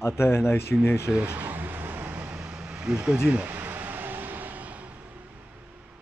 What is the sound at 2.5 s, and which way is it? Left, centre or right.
Vehicle, centre.